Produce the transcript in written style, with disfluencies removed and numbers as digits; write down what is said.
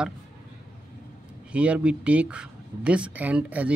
Here we take this end as a